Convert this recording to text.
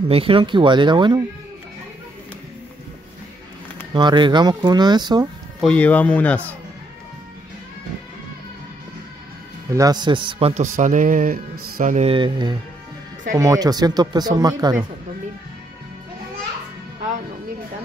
Me dijeron que igual era bueno. ¿Nos arriesgamos con uno de esos o llevamos un Ace? El Ace, ¿cuánto sale? Sale como 800 pesos más caro. Pesos, 2000. Ah, no, mil y tanto.